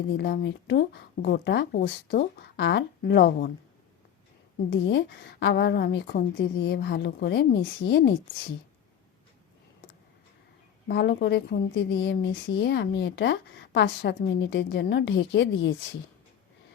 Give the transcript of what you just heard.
দিলাম একটু গোটা পোস্ত আর লবণ দিয়ে আবার আমি খুন্তি দিয়ে ভালো করে মিশিয়ে নিচ্ছি। ভালো করে খুন্তি দিয়ে মিশিয়ে আমি এটা 5-7 মিনিটের জন্য ঢেকে দিয়েছি।